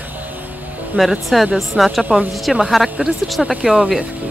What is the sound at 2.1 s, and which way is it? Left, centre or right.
Speech, right.